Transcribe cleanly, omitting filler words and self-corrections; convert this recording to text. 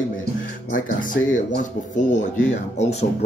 Like I said once before, yeah, I'm also.